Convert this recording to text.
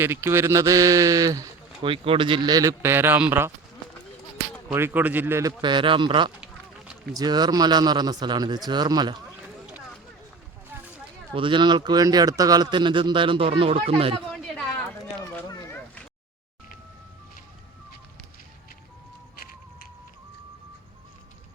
ശരിക്ക് വരുന്നത് കോഴിക്കോട് ജില്ലയിൽ പേരാമ്പ്ര, കോഴിക്കോട് ജില്ലയിൽ പേരാമ്പ്ര ചേർമല എന്ന് പറയുന്ന സ്ഥലമാണിത്. ചേർമല. പൊതുജനങ്ങൾക്ക് വേണ്ടി അടുത്ത കാലത്ത് തന്നെ ഇതെന്തായാലും തുറന്നു കൊടുക്കുന്നതായിരിക്കും.